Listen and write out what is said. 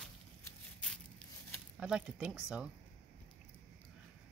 I'd like to think so.